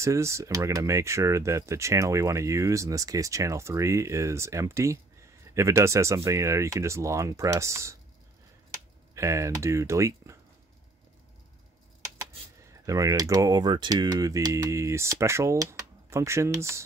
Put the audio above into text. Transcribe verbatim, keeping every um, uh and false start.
And we're gonna make sure that the channel we wanna use, in this case channel three, is empty. If it does have something there, you can just long press and do delete. Then we're gonna go over to the special functions.